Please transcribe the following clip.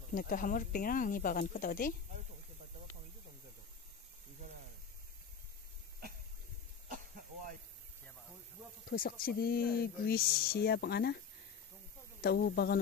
Nikahamo ripengrang angni baganko da·ode. Kosakchide gue sia bang·ana. Da·o bagan.